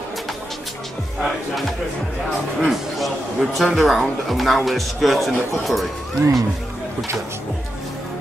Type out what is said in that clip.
We've turned around and now we're skirting the fuckery. Good chips.